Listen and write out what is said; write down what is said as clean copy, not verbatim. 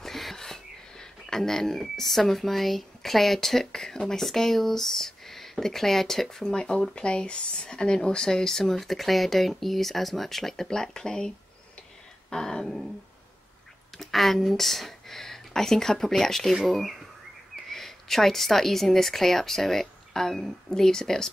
And then some of my clay I took, or my scales, the clay I took from my old place, and then also some of the clay I don't use as much, like the black clay. And I think I probably actually will try to start using this clay up so it leaves a bit of